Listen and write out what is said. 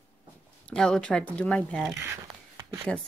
I will try to do my best because